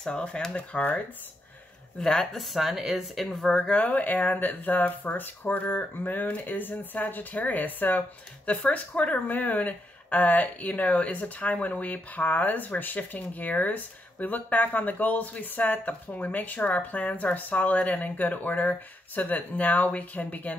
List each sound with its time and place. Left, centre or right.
0.0 s speech: centre
2.0 s speech: centre
3.8 s speech: left
8.5 s speech: left